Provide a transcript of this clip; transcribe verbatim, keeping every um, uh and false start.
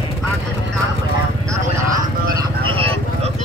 Ba ký một trăm. Cá bụi đỏ.